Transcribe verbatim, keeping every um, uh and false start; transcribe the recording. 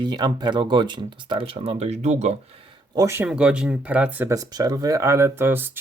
miliamperogodzin. To starcza na dość długo. osiem godzin pracy bez przerwy, ale to jest